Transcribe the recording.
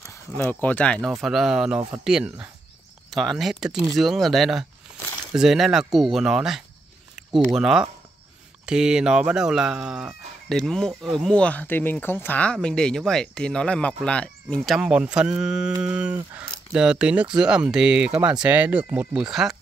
Nó cỏ dại nó phát triển, nó ăn hết chất dinh dưỡng ở đây rồi. Dưới này là củ của nó này, củ của nó thì nó bắt đầu là đến mùa thì mình không phá, mình để như vậy thì nó lại mọc lại. Mình chăm bón phân, tưới nước giữ ẩm thì các bạn sẽ được một bụi khác.